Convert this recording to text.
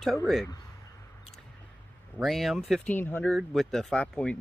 Tow rig. Ram 1500 with the 5.